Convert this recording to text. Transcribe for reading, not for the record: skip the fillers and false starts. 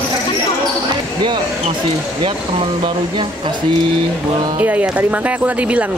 Dia masih lihat teman barunya kasih bola. Iya, tadi makanya aku tadi bilang.